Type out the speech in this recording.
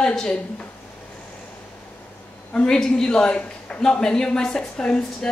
Virgin. I'm reading you like not many of my sex poems today.